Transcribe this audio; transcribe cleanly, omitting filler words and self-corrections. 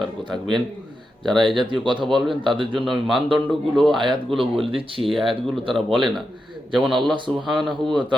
সতর্ক থাকবেন। যারা এ জাতীয় কথা বলবেন তাদের জন্য আমি মানদণ্ডগুলো, আয়াতগুলো বলে দিচ্ছি। এই আয়াতগুলো তারা বলে না। যেমন আল্লাহ সুবহানাহু ওয়া